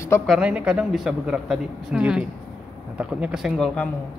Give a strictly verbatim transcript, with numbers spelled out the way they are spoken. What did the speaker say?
Stop karena ini kadang bisa bergerak tadi sendiri. Hmm. Nah, takutnya kesenggol kamu.